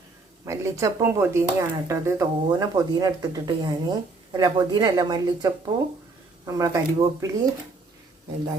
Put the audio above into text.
മല്ലിച്ചപ്പും പുതിനയാണ് കേട്ടോ. അത് തോനെ പുതിന എടുത്തിട്ടിട്ട് ഞാൻ, അല്ല പുതിനല്ല, മല്ലിച്ചപ്പും നമ്മളെ കരിവേപ്പിലി എന്താ.